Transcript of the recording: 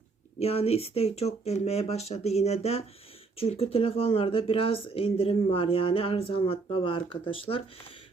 Yani istek çok gelmeye başladı yine de. Çünkü telefonlarda biraz indirim var, yani arzanlatma var arkadaşlar.